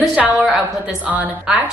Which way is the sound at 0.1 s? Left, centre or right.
Centre.